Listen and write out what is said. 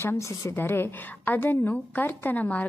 ಪ್ರಶಂಸಿಸಿದರೆ ಅದನ್ನು ಕರ್ತನ ಮಾರ್ಗ.